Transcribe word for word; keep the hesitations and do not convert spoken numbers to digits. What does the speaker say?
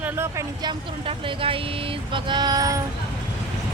लोकांनी जाम करून टाकलंय गाईज, बघा.